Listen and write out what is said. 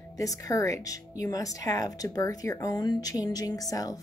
This courage you must have to birth your own changing self.